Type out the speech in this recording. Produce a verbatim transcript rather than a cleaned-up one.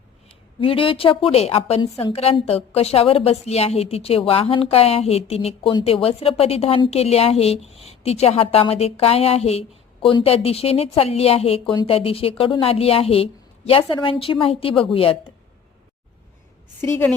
व्हिडिओच्या पुढे आपण संक्रांत कशावर बसली आहे, तिचे वाहन काय आहे, तिने कोणते वस्त्र परिधान केले आहे, तिच्या हातामध्ये काय आहे, कोणत्या दिशेने चालली आहे, कोणत्या दिशेकडून आली आहे, या सर्वांची माहिती बघूयात. श्री गणेश.